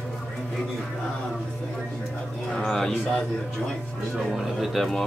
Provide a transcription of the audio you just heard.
You don't want to hit that motherfucker.